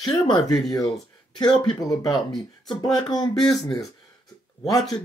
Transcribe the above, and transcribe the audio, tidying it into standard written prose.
Share my videos. Tell people about me. It's a black-owned business. Watch it.